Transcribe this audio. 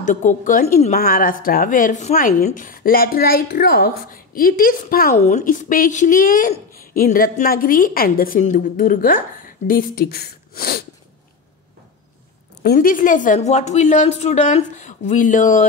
The Konkan in Maharashtra where find laterite rocks. It is found especially in Ratnagiri and the Sindhudurga districts. In this lesson, what we learn, students? We learn